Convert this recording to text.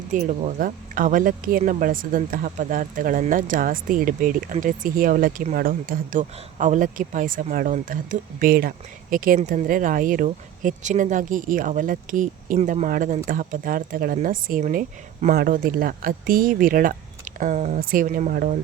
ಇಡುವಾಗ ಅವಲಕ್ಕಿಯನ್ನು ಬಳಸಿದಂತಹ ಪದಾರ್ಥಗಳನ್ನು ಜಾಸ್ತಿ ಇಡಬೇಡಿ. ಅಂದರೆ ಸಿಹಿ ಅವಲಕ್ಕಿ ಮಾಡುವಂತಹದ್ದು, ಅವಲಕ್ಕಿ ಪಾಯಸ ಮಾಡುವಂತಹದ್ದು ಬೇಡ. ಏಕೆ ಅಂತಂದರೆ ರಾಯರು ಹೆಚ್ಚಿನದಾಗಿ ಈ ಅವಲಕ್ಕಿಯಿಂದ ಮಾಡಿದಂತಹ ಪದಾರ್ಥಗಳನ್ನು ಸೇವನೆ ಮಾಡೋದಿಲ್ಲ, ಅತೀ ವಿರಳ ಸೇವನೆ ಮಾಡುವಂಥ.